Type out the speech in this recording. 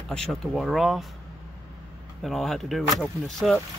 I shut the water off. Then all I had to do was open this up.